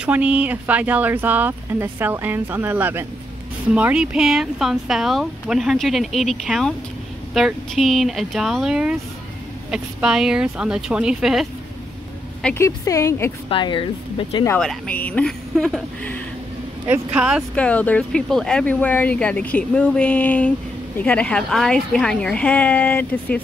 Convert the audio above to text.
$25 off, and the sale ends on the 11th. Smarty Pants on sale, 180 count, $13. Expires on the 25th. I keep saying expires, but you know what I mean. It's Costco. There's people everywhere. You got to keep moving. You got to have eyes behind your head to see if